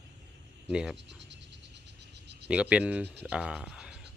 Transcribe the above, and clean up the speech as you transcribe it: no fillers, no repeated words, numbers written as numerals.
นี่ครับ นี่ก็เป็น